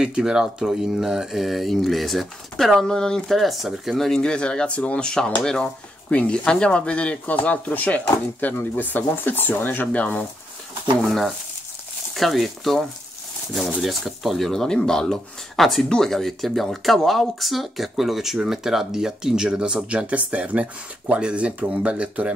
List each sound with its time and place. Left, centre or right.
0.0 s speech: centre
3.3 s speech: centre
6.0 s speech: left
11.0 s speech: centre
13.7 s speech: centre
20.1 s speech: right